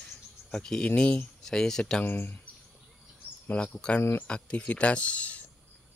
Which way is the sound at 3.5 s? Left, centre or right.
Centre.